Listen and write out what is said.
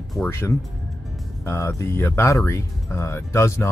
Portion, the battery does not.